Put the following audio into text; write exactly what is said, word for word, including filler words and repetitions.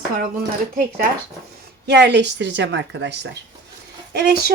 Sonra bunları tekrar yerleştireceğim arkadaşlar. Evet.